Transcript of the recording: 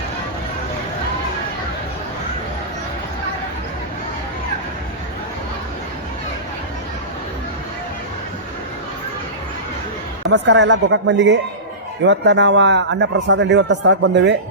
ನಮಸ್ಕಾರ ಎಲ್ಲ ಗೋಕಾಕ್ ಮಂದಿಗೆ. ಇವತ್ತು ನಾವು ಅನ್ನ ಪ್ರಸಾದ ನಡೆಯುವಂಥ ಸ್ಥಳಕ್ಕೆ ಬಂದೇವಿ.